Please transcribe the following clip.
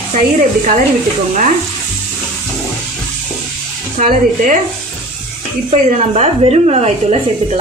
தயிரை இப்படி கலரி விட்டுக்கோங்க. கலரிட்டு இப்போ இதில் நம்ம வெறும் மிளகாய் தூளை சேர்த்துக்கலாம்.